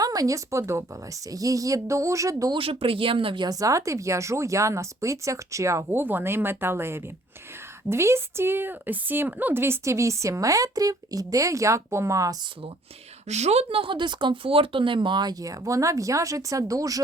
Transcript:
Мені сподобалося. Її дуже-дуже приємно в'язати, в'яжу я на спицях Чіагу, вони металеві. 207, ну 208 метрів йде як по маслу. Жодного дискомфорту немає, вона в'яжеться дуже.